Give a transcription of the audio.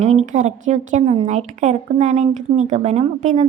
ഇനി കറക്കി നോക്കിയാൽ നന്നായിട്ട് കറക്കുന്നതാണ് എന്റെ ഒരു നിഗമനം. അപ്പോൾ ഇന്നത്തെ.